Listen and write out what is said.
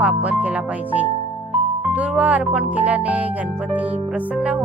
वापर केला पाहिजे. दुर्वा अर्पण केल्याने गणपती प्रसन्न.